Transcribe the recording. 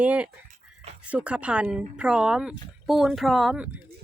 สุขภัณฑ์พร้อม ปูนพร้อม